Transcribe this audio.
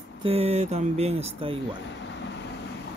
Este también está igual.